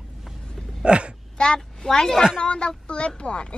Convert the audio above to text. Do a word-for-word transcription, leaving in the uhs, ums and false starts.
Dad, why is that on the flip one?